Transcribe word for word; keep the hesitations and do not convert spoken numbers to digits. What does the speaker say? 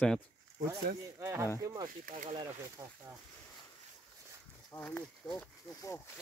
oitocentos. Olha aqui, é, é. Filma aqui pra galera ver passar. Falando toco, o povo.